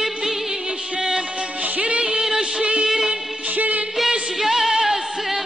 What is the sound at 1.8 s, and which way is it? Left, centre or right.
Music, right.